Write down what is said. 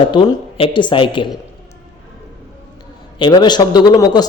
একটি সাইকেল। এভাবে শব্দগুলো মুখস্থ।